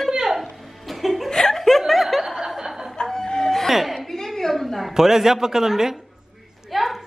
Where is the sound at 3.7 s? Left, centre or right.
Centre.